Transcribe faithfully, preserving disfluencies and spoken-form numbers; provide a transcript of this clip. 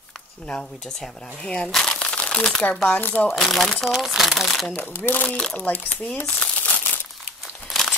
No, we just have it on hand. These garbanzo and lentils. My husband really likes these.